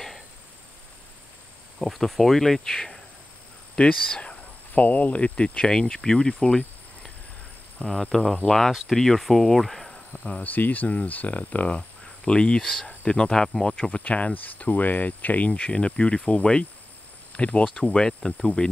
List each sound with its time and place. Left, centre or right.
1.8 s speech: centre
3.8 s speech: left
4.4 s speech: left
5.7 s speech: centre
7.8 s speech: centre
10.4 s speech: left
12.3 s speech: left
13.8 s speech: left
15.7 s speech: left
17.4 s speech: left
17.9 s speech: centre